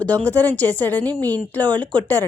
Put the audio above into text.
దొంగతనం చేశాడని మీ ఇంట్లో వాళ్ళు కొట్టారు.